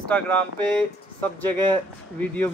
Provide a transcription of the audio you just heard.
Instagram पे सब जगह वीडियो।